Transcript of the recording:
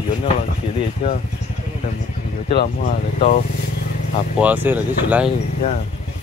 Yuav noj los tsis li thiab, yuav coj los muag lawv tau phav puav xwb lawv twb tsis laib li thiab.